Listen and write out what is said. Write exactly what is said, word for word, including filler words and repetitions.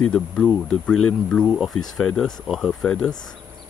See the blue, the brilliant blue of his feathers or her feathers.